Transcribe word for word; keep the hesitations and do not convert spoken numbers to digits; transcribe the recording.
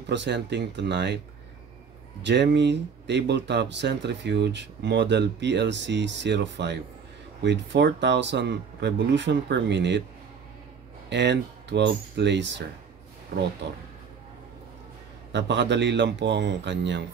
Presenting tonight, Gemi Tabletop Centrifuge Model P L C zero five with four thousand revolution per minute and twelve placer rotor. Napakadali lang po ang kanyang